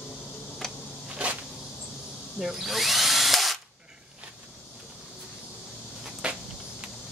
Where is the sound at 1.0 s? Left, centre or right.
Right.